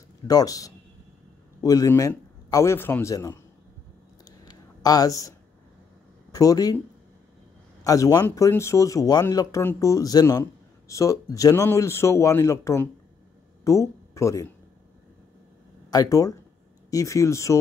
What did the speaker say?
dots will remain away from xenon. As one fluorine shows one electron to xenon, so xenon will show one electron to fluorine. I told if you will show